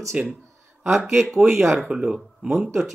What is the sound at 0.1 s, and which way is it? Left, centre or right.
Speech, right.